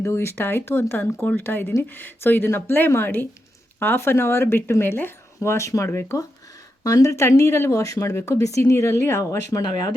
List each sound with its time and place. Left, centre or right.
0.0 s speech: left